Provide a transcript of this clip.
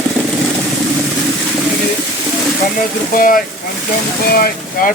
50 रुपये, 55 रुपये, 60.